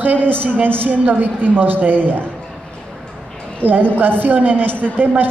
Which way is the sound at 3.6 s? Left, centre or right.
Right.